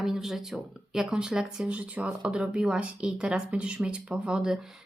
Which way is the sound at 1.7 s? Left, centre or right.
Right.